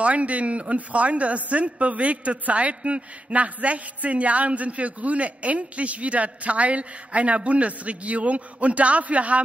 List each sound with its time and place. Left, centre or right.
0.0 s a woman's voice: right